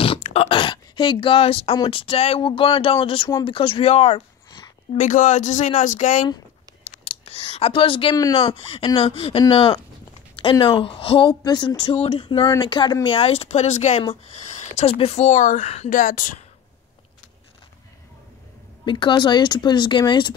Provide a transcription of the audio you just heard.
Hey guys, today we're gonna download this one because this is a nice game. I played this game in the Hope Institute Learn Academy. I used to play this game since before that. Because I used to play this game, I used to